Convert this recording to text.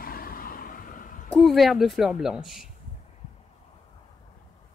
Couvert de fleurs blanches.